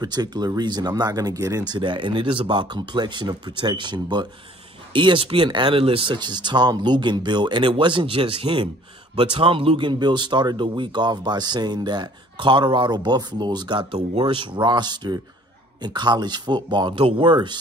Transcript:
Particular reason. I'm not going to get into that. And it is about complexion of protection. But ESPN analysts such as Tom Luginbill, and it wasn't just him, but Tom Luginbill started the week off by saying that Colorado Buffaloes got the worst roster in college football. The worst.